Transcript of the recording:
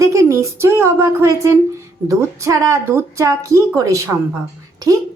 দেখে নিশ্চয়ই অবাক হয়েছেন, দুধ ছাড়া দুধ চা কী করে সম্ভব? ঠিক।